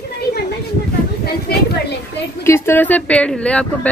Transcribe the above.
किस तरह से पेड़ हिले आपको।